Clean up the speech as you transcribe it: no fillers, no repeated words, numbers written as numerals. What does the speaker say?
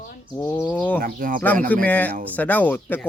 โอ้ ลำคือเฮาไป ลำคือแม่สะเดาแต่ก